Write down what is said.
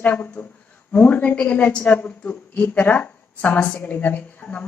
ಆಗ್ಬಿಡ್ತು, 3 ಗಂಟೆಗೆಲ್ಲ ಎಚ್ಚರ ಆಗ್ಬಿಡ್ತು. ಈ ತರ ಸಮಸ್ಯೆಗಳಿದಾವೆ. ನಮ್ಮ.